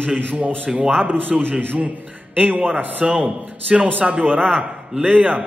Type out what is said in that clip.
Jejum ao Senhor, abre o seu jejum em oração. Se não sabe orar, leia.